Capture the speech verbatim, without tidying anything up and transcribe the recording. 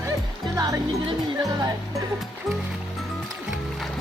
ഇത് അടങ്ങിയിരിക്കുന്ന മീനൊക്കെ.